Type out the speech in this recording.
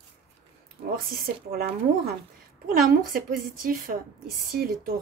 On va voir si c'est pour l'amour. Pour l'amour, c'est positif. Ici, les taureaux.